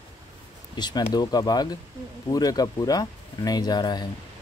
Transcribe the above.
इसमें 2 का भाग पूरे का पूरा नहीं जा रहा है।